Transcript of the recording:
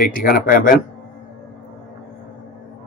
ঠিকানা পাবেন।